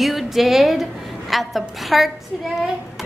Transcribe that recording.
You did at the park today.